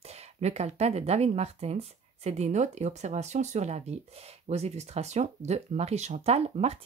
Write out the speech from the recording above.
Le calepin de David Martens, c'est des notes et observations sur la vie, aux illustrations de Marie-Chantal Martin.